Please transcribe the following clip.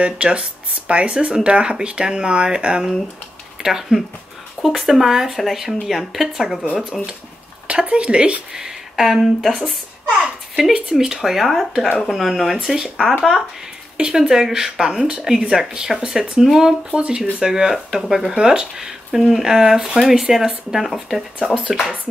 Just Spices. Und da habe ich dann mal gedacht, guckst du mal, vielleicht haben die ja ein Pizzagewürz. Und tatsächlich, das ist, finde ich, ziemlich teuer, 3,99 €, aber ich bin sehr gespannt. Wie gesagt, ich habe bis jetzt nur Positives darüber gehört und freue mich sehr, das dann auf der Pizza auszutesten.